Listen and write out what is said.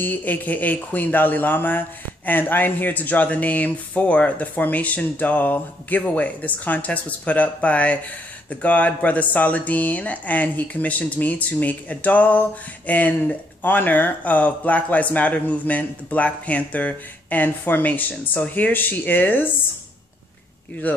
aka Queen Dalai Lama, and I am here to draw the name for the Formation Doll giveaway. This contest was put up by the God, Brother Saladin, and he commissioned me to make a doll in honor of Black Lives Matter movement, the Black Panther, and Formation. So here she is. Give you a little